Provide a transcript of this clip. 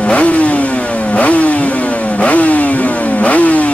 (no speech)